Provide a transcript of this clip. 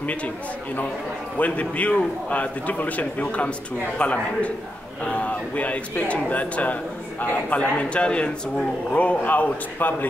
Meetings, when the bill, the devolution bill comes to Parliament, we are expecting that parliamentarians will roll out public.